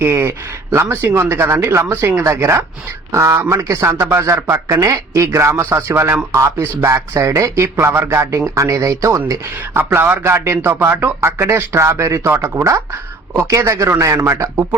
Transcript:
లంబసింగి ఉంది కదండి, లంబసింగి దగ్గర మనకి సంత బజార్ పక్కనే ఈ గ్రామ సచివాలయం ఆఫీస్ బ్యాక్ సైడే ఈ ఫ్లవర్ గార్డెన్ అనేది అయితే ఉంది. ఆ ఫ్లవర్ గార్డెన్తో పాటు అక్కడే స్ట్రాబెర్రీ తోట కూడా ఒకే దగ్గర ఉన్నాయన్నమాట. ఇప్పుడు.